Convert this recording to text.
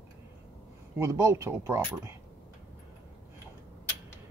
with a bolt hole properly.